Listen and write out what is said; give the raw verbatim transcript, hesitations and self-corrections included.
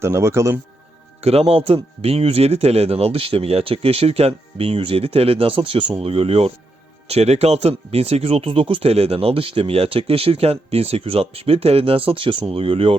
Bakalım. Gram altın bin yüz yedi T L'den alış işlemi gerçekleşirken bin yüz yedi T L'den satışa sunuluyor görülüyor. Çeyrek altın bin sekiz yüz otuz dokuz T L'den alış işlemi gerçekleşirken bin sekiz yüz altmış bir T L'den satışa sunuluyor görülüyor.